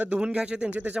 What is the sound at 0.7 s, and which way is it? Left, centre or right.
Speech, right.